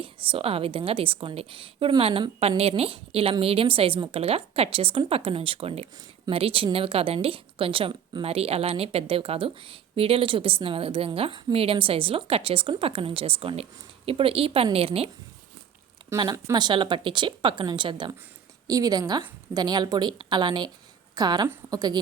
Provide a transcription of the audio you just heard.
So ఆ విధంగా తీసుకోండి. ఇప్పుడు మనం పన్నీర్ని ఇలా మీడియం సైజ్ ముక్కలుగా కట్ చేసుకుని పక్కన ఉంచుకోండి. మరీ చిన్నవి కాదండి, కొంచెం మరీ అలానే పెద్దవి కాదు. వీడియోలో చూపిస్తున్న విధంగా మీడియం సైజులో కట్ చేసుకుని పక్కన ఉంచేసుకోండి. ఇప్పుడు ఈ పన్నీర్ని మనం మసాలా పట్టించి పక్కన ఉంచేద్దాం. ఈ విధంగా ధనియాల పొడి అలానే కారం ఒక